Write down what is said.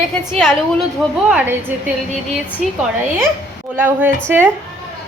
রেখেছি, আলুগুলো ধোবো। আর এই যে তেল দিয়ে দিয়েছি কড়াইয়ে, পোলাও হয়েছে।